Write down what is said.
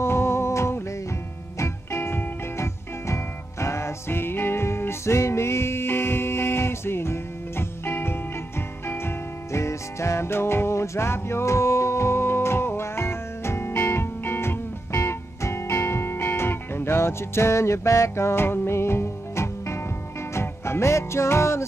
Lady. I see you, see me, seeing you. This time don't drop your eyes, and don't you turn your back on me. I met you on the